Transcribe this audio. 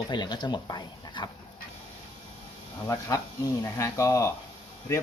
ไฟเหลืองก็จะหมดไปนะครับ เอาละครับนี่นะฮะก็เรียบ